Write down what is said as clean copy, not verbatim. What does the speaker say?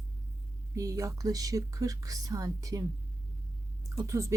Bir yaklaşık 40 santim, 35.